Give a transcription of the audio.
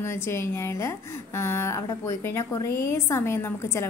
എന്ന് വെച്ച് കഴിഞ്ഞാൽ അവിടെ പോയി കഴിഞ്ഞാൽ കുറേ സമയം നമുക്ക്.